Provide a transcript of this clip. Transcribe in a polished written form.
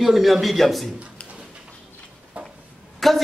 Milioni 250. Kazi.